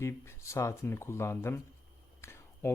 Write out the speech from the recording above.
Bip saatini kullandım.